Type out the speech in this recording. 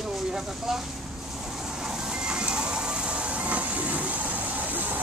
You have a clock.